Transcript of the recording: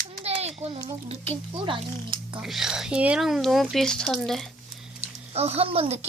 근데 이거 너무 느낌 꿀 아닙니까? 얘랑 너무 비슷한데. 한번 느낌.